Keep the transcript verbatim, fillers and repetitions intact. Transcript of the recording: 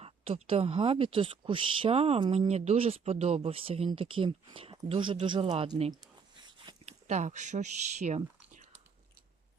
Тобто габітус куща мені дуже сподобався. Він такий дуже-дуже ладний. Так, що ще?